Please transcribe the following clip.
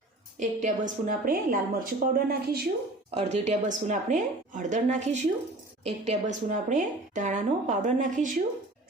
1 table spoon આપણે લાલ મરચું powder નાખીશું. અડધી ટેબલ સ્પૂન આપણે હળદર નાખીશું. 1 ટેબલ સ્પૂન આપણે ધાણાનો પાવડર નાખીશું.